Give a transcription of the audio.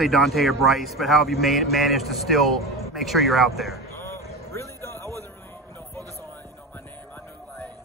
Say Dante or Bryce, but how have you managed to still make sure you're out there? Really though, I wasn't really, focused on, my name. I knew like